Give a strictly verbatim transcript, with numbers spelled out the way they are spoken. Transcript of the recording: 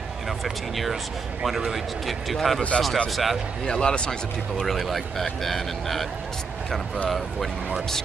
you know, fifteen years. Wanted to really get, do kind of a best of set. Yeah, a lot of songs that people really liked back then, and uh, just kind of uh, avoiding the more obscure.